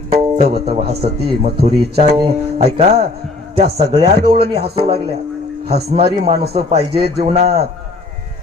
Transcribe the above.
तव तव हसती मथुरी चागे. ऐका, त्या सगळ्या गवळणी हसू लागल्या. हसणारी माणसं पाहिजे जीवनात.